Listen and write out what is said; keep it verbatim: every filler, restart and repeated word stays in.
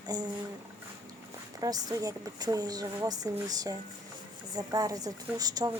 Po prostu jakby czuję, że włosy mi się za bardzo tłuszczą.